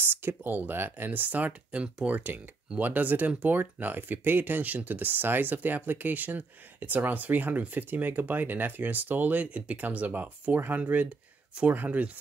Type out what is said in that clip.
Skip all that and start importing. What does it import? Now, if you pay attention to the size of the application, it's around 350 megabyte, and after you install it, it becomes about 400, 430.